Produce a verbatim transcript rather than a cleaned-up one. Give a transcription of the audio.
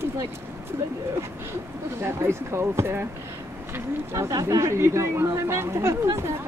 She's like, what did I do? Is that ice cold, Sarah? It's not that bad. You don't want to fall in. It's not that.